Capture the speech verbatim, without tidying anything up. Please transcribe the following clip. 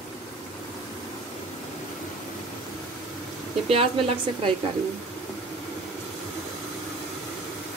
ये प्याज मैं अलग से फ्राई कर रही हूँ।